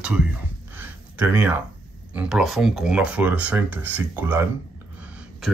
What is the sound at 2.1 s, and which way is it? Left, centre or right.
Speech, centre.